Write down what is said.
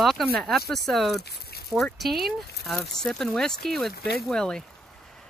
Welcome to episode 14 of Sippin' Whiskey with Big Willie.